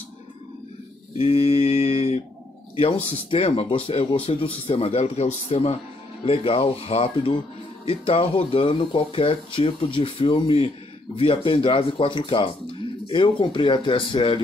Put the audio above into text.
E é um sistema, eu gostei do sistema dela porque é um sistema legal, rápido e tá rodando qualquer tipo de filme via pendrive 4K. Eu comprei a TSL.